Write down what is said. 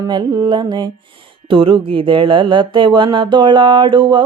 ಮೆಲ್ಲನೆ ತುರುಗಿದೆಳಲತೆ ವನದೊಳಾಡುವ.